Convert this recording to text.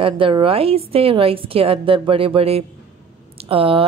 अंदर राइस थे, राइस के अंदर बड़े बड़े।